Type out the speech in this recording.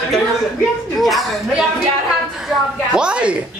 We have to do Gavin. Yeah, we have to drop Gavin. Why?